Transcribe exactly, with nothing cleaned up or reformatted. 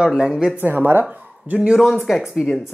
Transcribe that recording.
और लैंग्वेज से हमारा जो न्यूरॉन्स का एक्सपीरियंस।